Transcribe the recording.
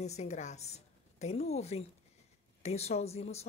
Sem graça. Tem nuvem. Tem solzinho, mas